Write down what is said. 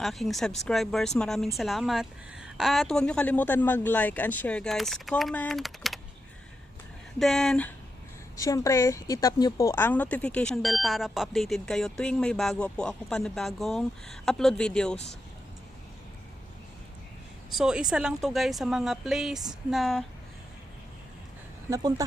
Aking subscribers, maraming salamat. At huwag nyo kalimutan mag-like and share, guys. Comment. Then, syempre, itap nyo po ang notification bell para po updated kayo tuwing may bago po ako panibagong upload videos. So, isa lang to guys sa mga place na napunta.